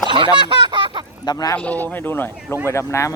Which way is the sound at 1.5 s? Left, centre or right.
Centre.